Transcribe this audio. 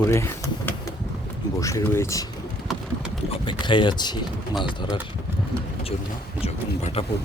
করে বসে রয়েছি, অপেক্ষায় আছি মাছ ধরার জন্য। যখন ভাটা পড়বে।